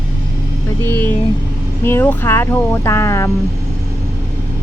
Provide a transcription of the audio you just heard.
พอดี มีลูกค้าโทรตาม